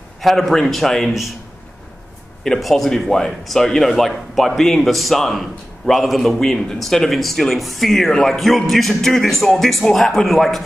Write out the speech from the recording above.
How to bring change in a positive way. So, like by being the sun rather than the wind, instead of instilling fear, like, you should do this or this will happen, like